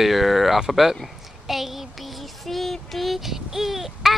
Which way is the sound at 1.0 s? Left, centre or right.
Centre.